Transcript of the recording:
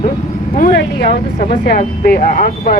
ಊರಲ್ಲಿ ಯಾವುದು ಸಮಸ್ಯೆ ಆಗ್ಬಾರ್ದು.